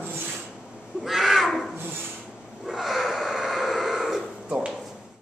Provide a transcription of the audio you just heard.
Thor.